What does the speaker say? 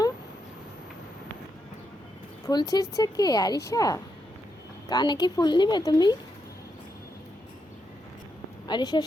ফুল ছিঁড়ছে কে? আরিশা? কানে কি ফুল নিবে তুমি? আরিশা।